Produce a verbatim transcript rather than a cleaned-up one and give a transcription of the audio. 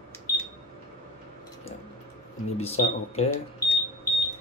Ya, ini bisa oke.